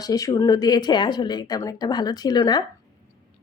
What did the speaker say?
শূন্য দিয়েছে, আসলে তেমন একটা ভালো ছিল না।